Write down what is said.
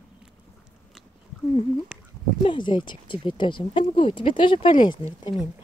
Угу. Да, зайчик, тебе тоже. Мангу, тебе тоже полезно витамин.